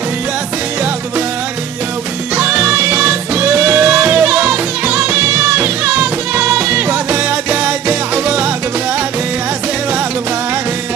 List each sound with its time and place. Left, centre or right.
2.3 s music: right
6.4 s music: right